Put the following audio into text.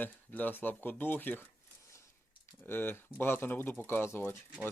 Для слабкодухих. Багато не буду показувати. Ось.